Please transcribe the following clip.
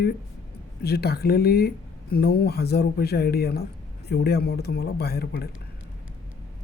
जी टाकलेली 9,000 रुपयाची आयडी आहे ना, एवढी अमाऊंट तुम्हाला बाहेर पडेल.